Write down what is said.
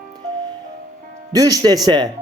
Düş dese.